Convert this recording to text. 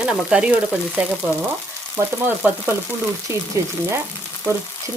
நம்ம கறியோட கொஞ்சம் சேர்க்க போகிறோம். மொத்தமாக ஒரு 10 பல்லு பூண்டு உரிச்சு இடித்து வச்சுங்க. ஒரு சின்ன